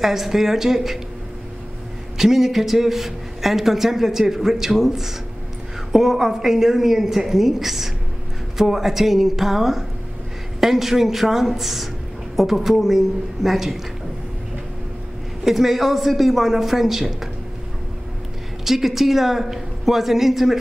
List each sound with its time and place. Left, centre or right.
0.0 s a woman's voice: centre
2.1 s a woman's voice: centre
15.4 s a woman's voice: centre
18.6 s a woman's voice: centre